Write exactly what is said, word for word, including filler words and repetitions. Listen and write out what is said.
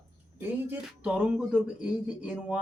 এই যে তরঙ্গ দৈর্ঘ্য, এই যে এন।